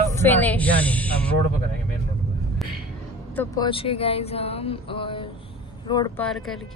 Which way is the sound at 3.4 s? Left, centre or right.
Centre.